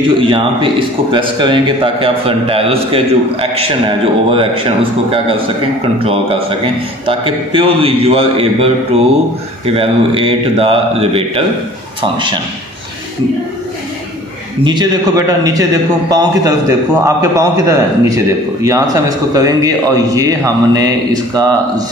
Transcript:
जो यहाँ पे इसको प्रेस करेंगे ताकि आप फ्रंटालिस के जो एक्शन है, जो ओवर एक्शन, उसको क्या कर सकें, कंट्रोल कर सकें, ताकि purely you are able to evaluate the levator function. नीचे देखो बेटा, नीचे देखो, पाँव की तरफ देखो, आपके पाँव की तरफ नीचे देखो। यहाँ से हम इसको करेंगे और ये हमने इसका।